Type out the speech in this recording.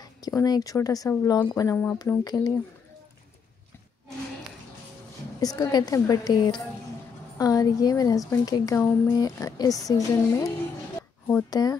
क्यों ना एक छोटा सा व्लॉग बनाऊँ आप लोगों के लिए। इसको कहते हैं बटेर और ये मेरे हस्बैंड के गांव में इस सीज़न में होता है।